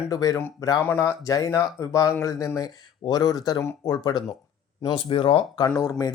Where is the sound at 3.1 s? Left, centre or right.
Left.